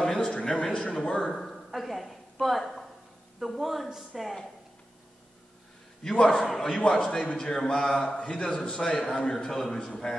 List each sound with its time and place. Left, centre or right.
0.0 s a sound: centre
0.3 s a man's voice: left
1.4 s speech: centre
6.0 s a man's voice: centre